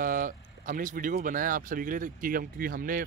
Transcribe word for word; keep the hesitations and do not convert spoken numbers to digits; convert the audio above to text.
हमने इस वीडियो को बनाया आप सभी के लिए कि हम क्योंकि हमने।